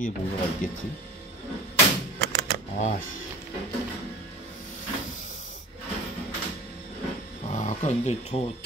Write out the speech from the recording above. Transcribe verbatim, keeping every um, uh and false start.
뭔가가 있겠지? 아씨. 아, 아까 근데 저.